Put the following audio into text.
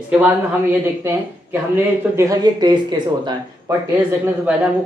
इसके बाद में हम ये देखते हैं कि हमने तो देखा कि ये टेस्ट कैसे होता है, पर टेस्ट देखने से पहले हमको।